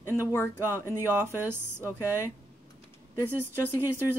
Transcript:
In the office, okay? This is just in case there's